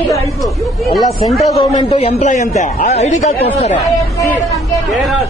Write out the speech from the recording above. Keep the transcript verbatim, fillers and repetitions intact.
ಅಲ್ಲ, central government employee ಅಂತೆ, I D card ತೋರಿಸ್ತಾರೆ. There are.